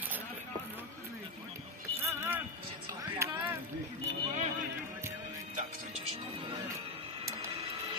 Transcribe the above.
Tak to je těžké.